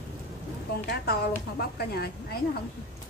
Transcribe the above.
Con cá to luôn, không bóc cả nhà ấy nó không.